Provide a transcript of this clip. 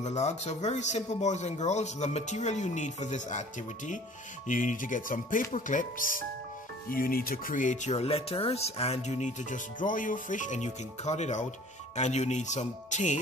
The log. So very simple, boys and girls. The material you need for this activity, you need to get some paper clips, you need to create your letters, and you need to just draw your fish, and you can cut it out, and you need some tape.